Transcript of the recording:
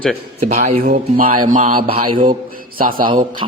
সে ভাই হোক, মা ভাই হোক, চাচা হোক।